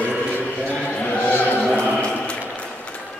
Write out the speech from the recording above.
10, Minnesota 9.